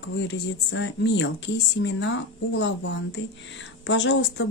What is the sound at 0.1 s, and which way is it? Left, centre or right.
Speech, left.